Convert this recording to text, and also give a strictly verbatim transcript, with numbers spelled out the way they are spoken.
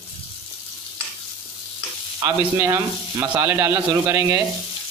अब इसमें हम मसाले डालना शुरू करेंगे।